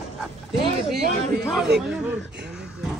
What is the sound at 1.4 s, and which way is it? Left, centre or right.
Speech, centre.